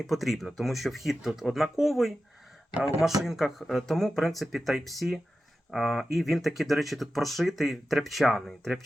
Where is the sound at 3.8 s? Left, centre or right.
Centre.